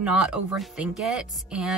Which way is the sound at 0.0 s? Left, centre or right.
Centre.